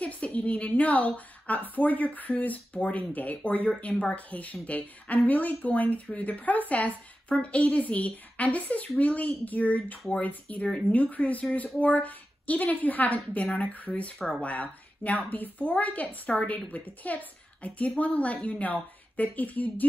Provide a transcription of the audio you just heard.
Tips that you need to know for your cruise boarding day or your embarkation day, and really going through the process from A to Z. And this is really geared towards either new cruisers or even if you haven't been on a cruise for a while. Now, before I get started with the tips, I did want to let you know that if you do